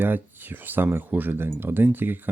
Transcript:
5, в самий хужий день один тільки.